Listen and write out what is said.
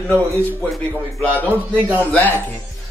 You know, it's your boy Big Homie Vlog. Don't think I'm lacking.